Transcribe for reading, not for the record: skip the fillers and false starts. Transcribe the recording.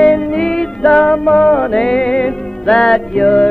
Need the money that you're.